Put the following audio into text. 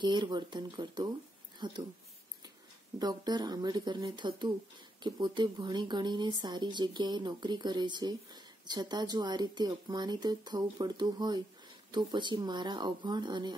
ગેરવર્તન કરતો હતો. ડૉક્ટર આંબેડકરને થતું કે પોતે ભણી ગણીને સારી જગ્યાએ નોકરી કરે છે, છતાં જો આ રીતે અપમાનિત થવું પડતું હોય તો પછી મારા અભણ અને